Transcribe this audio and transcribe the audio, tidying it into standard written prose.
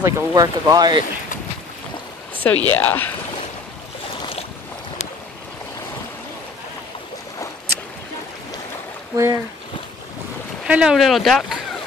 Like a work of art. So yeah. Where? Hello, little duck.